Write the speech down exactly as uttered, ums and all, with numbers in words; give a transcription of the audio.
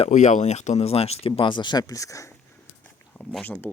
Уявлення, хто не знає, що таке база Шепільська. Можна було.